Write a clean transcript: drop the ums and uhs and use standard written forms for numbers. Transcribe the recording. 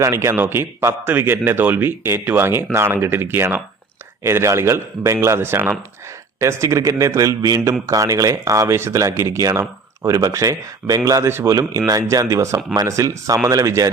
കാണിക്കാൻ നോക്കി 10 വിക്കറ്റിന്റെ തോൽവി ഏറ്റുവാങ്ങി നാണം കെട്ടിരിക്കുകയാണ്. എതിരാളികൾ ബംഗ്ലാദേശാണ്. ടെസ്റ്റ് ക്രിക്കറ്റിന്റെ ത്രിൽ വീണ്ടും കാണികളെ ആവേശത്തിലാക്കിയിരിക്കുകയാണ്. ഒരുപക്ഷെ ബംഗ്ലാദേശ് പോലും ഇന്ന് അഞ്ചാം ദിവസം മനസ്സിൽ സമനില.